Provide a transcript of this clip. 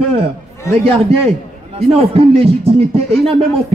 Regardez, il n'a aucune légitimité et il n'a même aucune.